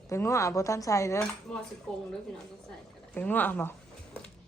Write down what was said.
เป็นนัวบ่ทันใส่เด้อ หม้อสิปรุงเด้อพี่น้องต้องใส่ก็ได้ เป็นนัวบ่